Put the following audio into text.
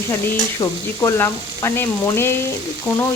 শালি সবজি করলাম, মানে মনের কোনো।